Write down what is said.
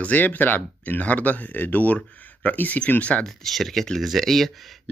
التغذية بتلعب النهاردة دور رئيسي في مساعدة الشركات الغذائية.